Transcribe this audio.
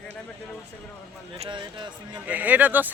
এটা তো।